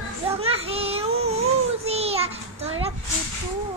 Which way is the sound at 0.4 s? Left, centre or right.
Centre.